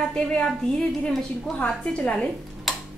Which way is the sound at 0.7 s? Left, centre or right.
Centre.